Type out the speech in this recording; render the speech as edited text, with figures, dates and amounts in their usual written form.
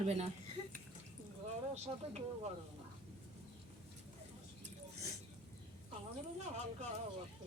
পারবে না। ঝড়ের সাথে কেউ পারবে না। আমাদের হালকা হাওয়া।